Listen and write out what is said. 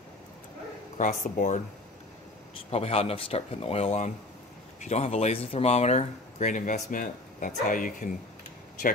Across the board. It's probably hot enough to start putting the oil on. If you don't have a laser thermometer, great investment. That's how you can check.